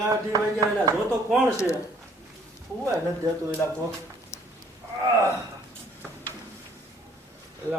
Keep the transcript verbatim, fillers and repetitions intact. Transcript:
અઢી વાગ્યા, એટલે જો તો કોણ છે? હુવાય નથી દેતું એલા કોક. આહ. એલા.